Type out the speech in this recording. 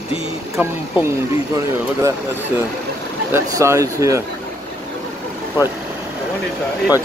Di Kampung, di Look at that. That's that size here. Quite.